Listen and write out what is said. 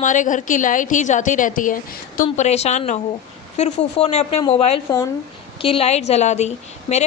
हमारे घर की लाइट ही जाती रहती है, तुम परेशान न हो। फिर फूफो ने अपने मोबाइल फ़ोन की लाइट जला दी। मेरे।